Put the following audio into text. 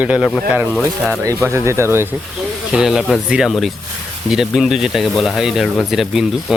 এটা হলো আপনার কারেন্ট মরিচ। আর এই পাশে যেটা রয়েছে সেটা হলো আপনার জিরা মরিচ, যেটা বিন্দু যেটাকে বলা হয়, এটা হলো আপনার জিরা বিন্দু।